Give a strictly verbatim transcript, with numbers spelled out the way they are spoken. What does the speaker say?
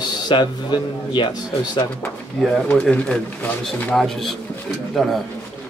Seven, yes, oh seven. Yeah, well, and, and obviously Naja's done a